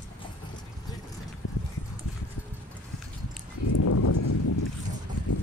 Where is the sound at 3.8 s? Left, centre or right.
Left.